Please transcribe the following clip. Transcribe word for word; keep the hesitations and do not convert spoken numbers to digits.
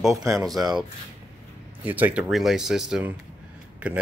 Both panels out. You take the relay system, connect.